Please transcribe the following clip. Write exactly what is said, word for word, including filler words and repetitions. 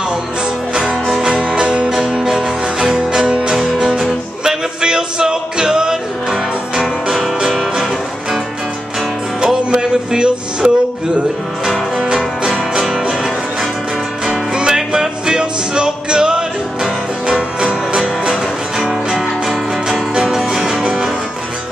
Make me feel so good. Oh, make me feel so good. Make me feel so good.